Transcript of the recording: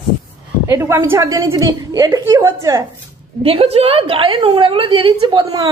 এটুকু আমি ঝাড় দিয়ে নিচ্ছি। এটা কি হচ্ছে দেখেছো? গায়ে নোংরাগুলো দিয়ে দিচ্ছে বদমা।